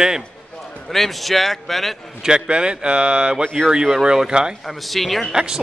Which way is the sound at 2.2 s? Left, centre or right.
Right.